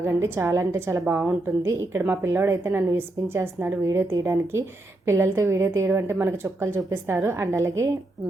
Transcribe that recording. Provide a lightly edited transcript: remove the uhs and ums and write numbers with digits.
చాలా అంటే చాలా బాగుంటుంది. ఇక్కడ మా పిల్లోడైతే నన్ను విసిపించేస్తున్నాడు వీడియో తీయడానికి. పిల్లలతో వీడియో తీయడం అంటే మనకు చుక్కలు చూపిస్తారు. అండ్ అలాగే.